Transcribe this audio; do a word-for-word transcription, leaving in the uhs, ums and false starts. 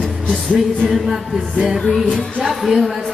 Just raise them up, 'cause every inch of you has.